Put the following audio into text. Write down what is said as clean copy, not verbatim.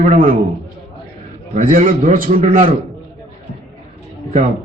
కూడా మనము ప్రజలు దోచుకుంటున్నారు. ఇక్కడ.